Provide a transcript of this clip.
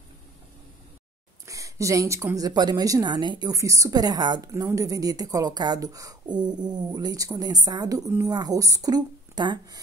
Gente, como você pode imaginar, né? Eu fiz super errado. Não deveria ter colocado o leite condensado no arroz cru, tá?